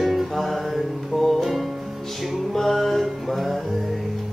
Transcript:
ผ่านพบฉันมากมาย